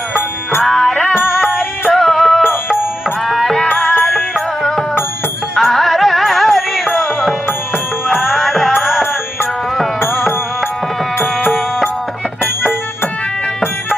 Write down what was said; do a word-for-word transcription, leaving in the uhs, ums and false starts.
ஆராரிரோ ஆராரிரோ ஆராரிரோ ஆராரிரோ.